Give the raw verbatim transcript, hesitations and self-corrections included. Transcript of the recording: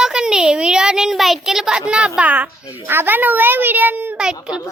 Video నేను బయటకు వెళ్ళిపోతున్నా అబ్బా. అబ్బా, నువ్వే వీడియో బయటకు వెళ్ళిపో.